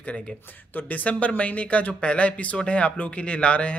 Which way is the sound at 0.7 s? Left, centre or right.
Left.